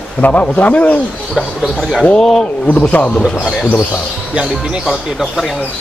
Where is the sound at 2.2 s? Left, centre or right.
Centre.